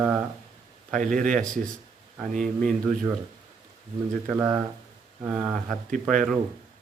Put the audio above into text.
Filariasis आणि मेंदूज्वर म्हणजे त्याला हत्तीपाय रोग.